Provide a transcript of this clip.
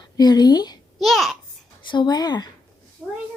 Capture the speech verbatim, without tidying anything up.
Really? Yes. So where? Where's